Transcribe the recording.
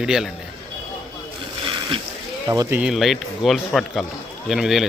మీడియాలండి. కాకపోతే ఈ light gold spot colour 8,000.